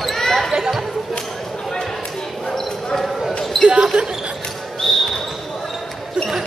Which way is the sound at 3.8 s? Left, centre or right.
Right.